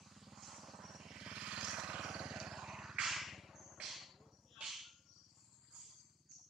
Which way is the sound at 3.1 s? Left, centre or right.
Centre.